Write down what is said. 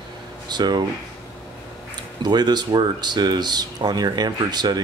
So the way this works is on your amperage setting.